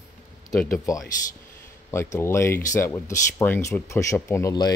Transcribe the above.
the device, like the legs that would, the springs would push up on the